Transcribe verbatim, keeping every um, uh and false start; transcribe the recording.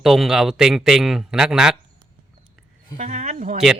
รงๆเอาเต็งเต็งนักนัก ปานหอย เจ็ด